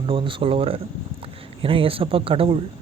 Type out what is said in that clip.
வந்து சொல்ல வர்றாரு. ஏன்னா ஏசப்பா கடவுள்.